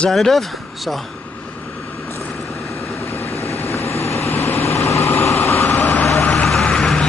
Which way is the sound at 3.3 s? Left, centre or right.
Left.